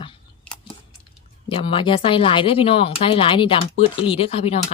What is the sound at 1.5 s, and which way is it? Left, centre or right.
Speech, centre.